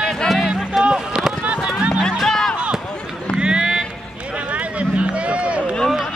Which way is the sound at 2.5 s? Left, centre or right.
Right.